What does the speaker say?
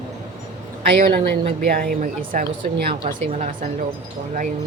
Ayaw lang na magbiyahe mag-isa. Gusto niya ako kasi malakas ang loob ko. Laging